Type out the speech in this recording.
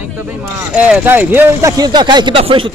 É, tá aí, viu? Tá aqui, tá aqui da frente.